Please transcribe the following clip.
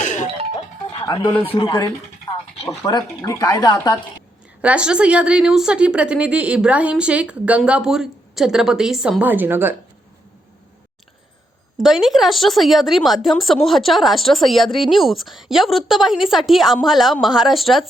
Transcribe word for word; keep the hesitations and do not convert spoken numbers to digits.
आंदोलन सुरू करेल. मग परत मी कायदा हातात. राष्ट्र सह्याद्री न्यूजसाठी प्रतिनिधी इब्राहिम शेख, गंगापूर, छत्रपती संभाजीनगर. दैनिक राष्ट्र सह्याद्री माध्यम समूहाच्या राष्ट्र सह्याद्री न्यूज या वृत्तवाहिनीसाठी आम्हाला महाराष्ट्रात.